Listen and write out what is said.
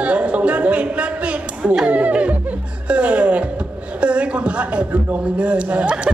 ตรงไหน นั่นปิดนั่นปิด นี่ เอ้ยคุณพระแอบดูนมไม่เนอร์นะ